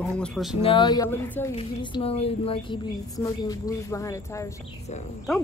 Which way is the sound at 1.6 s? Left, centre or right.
Left.